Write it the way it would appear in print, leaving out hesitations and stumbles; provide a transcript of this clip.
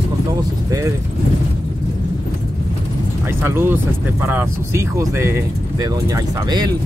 Con todos ustedes. Hay saludos para sus hijos de doña Isabel.